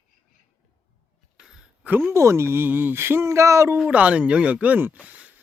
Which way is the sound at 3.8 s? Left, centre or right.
Right.